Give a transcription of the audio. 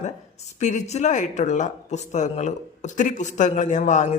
സ്പിരിച്വലായിട്ടുള്ള പുസ്തകങ്ങൾ, ഒത്തിരി പുസ്തകങ്ങൾ ഞാൻ വാങ്ങി.